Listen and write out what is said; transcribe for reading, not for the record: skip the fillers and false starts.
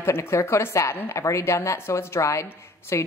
Putting a clear coat of satin. I've already done that so it's dried, so you